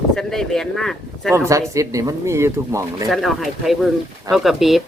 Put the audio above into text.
ฉันได้แหวนมาฉัน ความ เอาให้ ศักดิ์สิทธิ์นี่มันมีอยู่ทุกหม่องเลย ฉันเอาให้ไผเบิ่งเขาก็บีบ